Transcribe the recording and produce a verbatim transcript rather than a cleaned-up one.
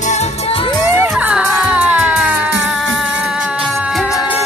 Yeehaw!